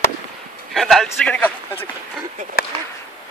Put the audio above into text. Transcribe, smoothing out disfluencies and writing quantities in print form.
날 찍으니까.